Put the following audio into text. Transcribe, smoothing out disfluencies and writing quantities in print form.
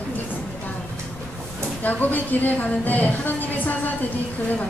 읽겠습니다. 야곱이 길을 가는데 하나님의 사자들이 그를